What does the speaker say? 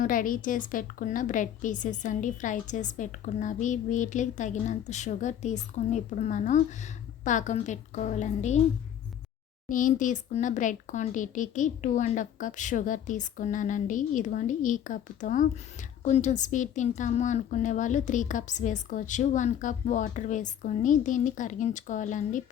Ready చేసి పెట్టుకున్న bread pieces అండి, ఫ్రై చేసి పెట్టుకున్నవి. వీటికి తగినంత షుగర్ తీసుకుని ఇప్పుడు మనం పాకం పెట్టుకోవాలండి. నేను తీసుకున్న బ్రెడ్ క్వాంటిటీకి 2.5 కప్ షుగర్ తీసుకున్నానండి. ఇదిగోండి, ఈ కప్తో. కొంచెం స్వీట్ తింటాము అనుకునే వాళ్ళు 3 కప్స్ వేసుకోవచ్చు. 1 కప్ వాటర్ వేసుకొని దీన్ని కరిగించుకోవాలండి.